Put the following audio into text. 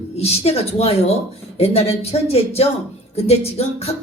이 시대가 좋아요. 옛날엔 편지했죠. 근데 지금.